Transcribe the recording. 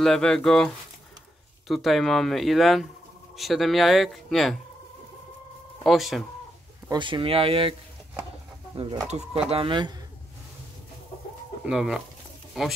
Lewego. Tutaj mamy ile? 7 jajek? Nie. 8. 8 jajek. Dobra, tu wkładamy. Dobra.